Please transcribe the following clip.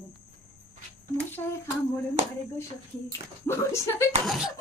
মশায় কামড় মারে গো সখী, মশায়।